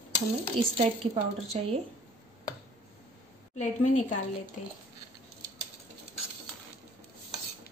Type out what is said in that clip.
हमें इस टाइप की पाउडर चाहिए। प्लेट में निकाल लेते हैं।